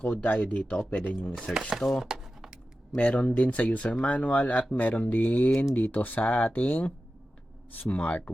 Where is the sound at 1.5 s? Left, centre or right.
Centre.